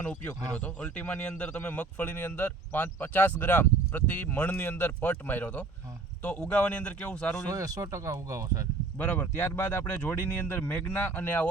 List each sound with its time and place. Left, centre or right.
0.0 s speech: centre
7.5 s speech: right
9.0 s speech: centre